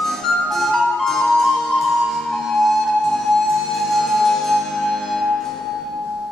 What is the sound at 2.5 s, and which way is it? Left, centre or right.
Music, centre.